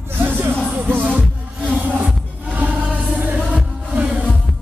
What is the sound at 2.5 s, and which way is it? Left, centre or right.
Music, right.